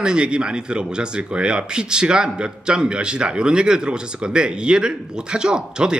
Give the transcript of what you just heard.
얘기 많이 들어보셨을 거예요. 피치가 몇 점 몇이다, 이런 얘기를 들어보셨을 건데 이해를 못하죠. 저도.